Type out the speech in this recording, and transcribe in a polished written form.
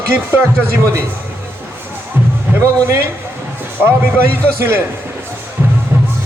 সংক্ষিপ্ত একটা জীবনী, এবং উনি অবিবাহিত ছিলেন।